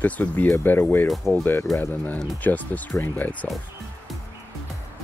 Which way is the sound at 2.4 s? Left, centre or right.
Left.